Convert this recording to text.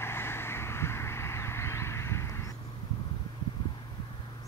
(no speech)